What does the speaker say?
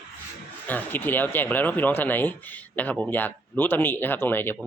คลิปที่แล้วแจ้งไปแล้วเนาะพี่น้องท่านไหนนะครับผมอยากรู้ตำหนินะครับตรงไหนเดี๋ยวผม